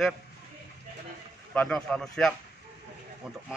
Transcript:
Bandung selalu siap untuk.